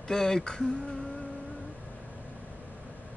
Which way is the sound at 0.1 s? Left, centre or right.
Centre.